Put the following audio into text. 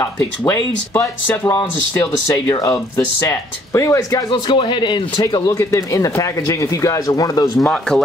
Picks waves, but Seth Rollins is still the savior of the set. But anyways, guys, let's go ahead and take a look at them in the packaging. If you guys are one of those MOC